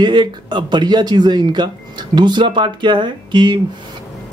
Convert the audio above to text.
ये एक बढ़िया चीज़ है इनका। दूसरा पार्ट क्या है कि